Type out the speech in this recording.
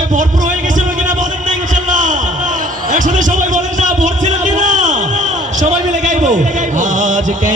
ভরপুর হয়ে গেছিল কিনা বলেন না ইনশাল্লাহ। একসাথে সবাই বলেন না, ভরছিল কিনা? সবাই মিলে গাইবো। আজ।